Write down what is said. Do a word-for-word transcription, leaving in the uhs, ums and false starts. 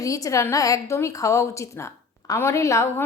Rich রান্না একদমই খাওয়া উচিত না। আমার এই লাউ।